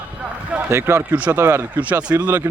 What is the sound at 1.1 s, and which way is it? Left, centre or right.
Speech, right.